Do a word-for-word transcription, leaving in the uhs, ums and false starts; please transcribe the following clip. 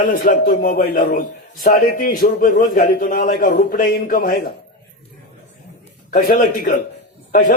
Balance लागतोय मोबाईलला रोज. साडेतीनशे रुपये रोज घालितो ना, आलाय का रुपया इन्कम आहे का? कशाला टिकल, कशाला?